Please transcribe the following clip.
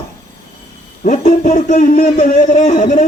ಹುಕ್ಕುಂಪುರಕ್ಕೆ ಇಲ್ಲಿಂದ ಹೋದ್ರೆ 15.